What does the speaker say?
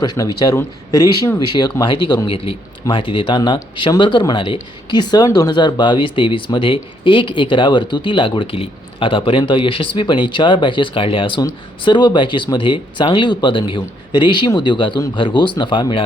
प्रश्न विचारून रेशीम विषयक माहिती करून घेतली. माहिती देताना शंभरकर म्हणाले की सन 2022-23मध्ये 1 एकरावर तुती लागवड केली. आतापर्यंत यशस्वीपणे चार बॅचेस काढल्या असून सर्व बॅचेसमध्ये चांगले उत्पादन घेऊन रेशीम उद्योगातून भरघोस नफा मिळाला.